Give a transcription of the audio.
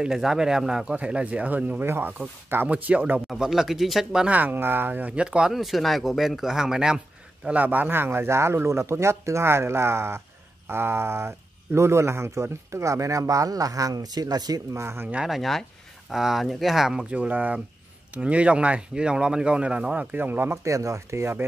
Là giá bên em là có thể là rẻ hơn với họ có cả 1 triệu đồng. Vẫn là cái chính sách bán hàng nhất quán xưa nay của bên cửa hàng bên em, đó là bán hàng là giá luôn luôn là tốt nhất. Thứ hai là luôn luôn là hàng chuẩn, tức là bên em bán là hàng xịn là xịn mà hàng nhái là nhái. Những cái hàng mặc dù là như dòng này, như dòng loa Mango này là nó là cái dòng loa mắc tiền rồi, thì bên.